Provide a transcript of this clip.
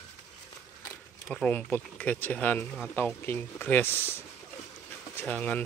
Rumput gajahan atau king grass, jangan